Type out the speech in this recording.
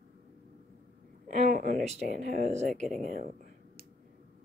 I don't understand. How is that getting out?